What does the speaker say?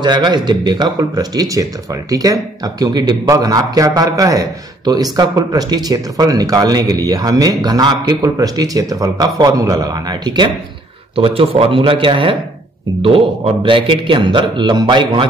जाएगा इस डिब्बे का कुल पृष्ठीय क्षेत्रफल। ठीक है, अब क्योंकि डिब्बा घनाभ के आकार का है तो इसका कुल पृष्ठीय क्षेत्रफल निकालने के लिए हमें घनाभ के कुल पृष्ठीय क्षेत्रफल का फॉर्मूला लगाना है। ठीक है, तो बच्चों फॉर्मूला क्या है, 2 और ब्रैकेट के अंदर लंबाई गुणा